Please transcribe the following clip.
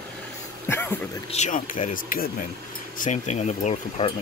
Over the junk that is Goodman. Same thing on the blower compartment.